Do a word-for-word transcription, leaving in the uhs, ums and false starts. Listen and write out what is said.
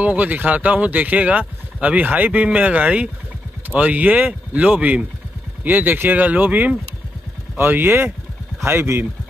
लोगों को दिखाता हूँ, देखिएगा अभी हाई बीम में है गाड़ी और ये लो बीम, ये देखिएगा लो बीम और ये हाई बीम।